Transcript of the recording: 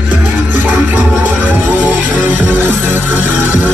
(no speech)